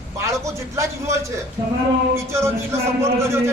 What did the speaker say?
બાળકો જેટલા જ ઇન્વોલ્વ છે, ટીચરો એટલો સપોર્ટ કર્યો છે.